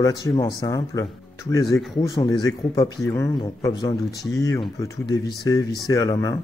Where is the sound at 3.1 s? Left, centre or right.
Centre.